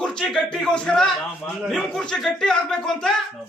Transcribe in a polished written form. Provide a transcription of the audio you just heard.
ಕುರ್ಚಿ ಗಟ್ಟಿಗೋಸ್ಕರ, ನಿಮ್ ಕುರ್ಚಿ ಗಟ್ಟಿ ಆಗ್ಬೇಕು ಅಂತ.